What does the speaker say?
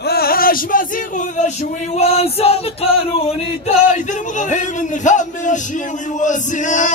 Ac Maziɣ u d acwi wansa lqanun idda-y d Lmeɣrib nxammi ciwi wasi.